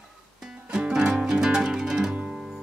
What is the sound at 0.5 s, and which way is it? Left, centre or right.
Music, right.